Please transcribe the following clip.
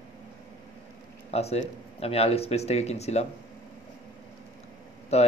আছে, আমি আলিএক্সপ্রেস থেকে কিনছিলাম। তো।